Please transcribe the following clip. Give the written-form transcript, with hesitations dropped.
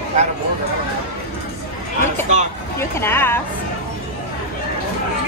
Out of order. Out of stock. You can ask.